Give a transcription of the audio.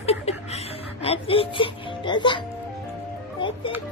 熱い熱い。どうぞ。熱い。